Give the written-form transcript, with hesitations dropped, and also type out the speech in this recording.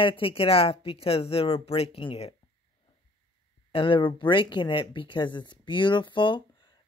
I had to take it off because they were breaking it. And they were breaking it because it's beautiful.